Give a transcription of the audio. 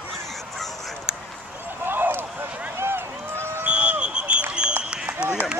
We got